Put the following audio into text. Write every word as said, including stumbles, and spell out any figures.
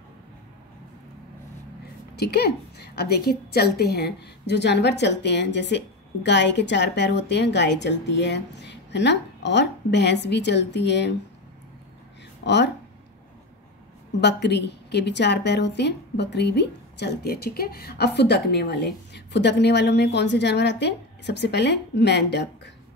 ठीक है। अब देखिए चलते हैं, जो जानवर चलते हैं, जैसे गाय के चार पैर होते हैं, गाय चलती है, है ना, और भैंस भी चलती है, और बकरी के भी चार पैर होते हैं, बकरी भी चलती है, ठीक है। अब फुदकने वाले, फुदकने वालों में कौन से जानवर आते हैं? सबसे पहले मेंढक।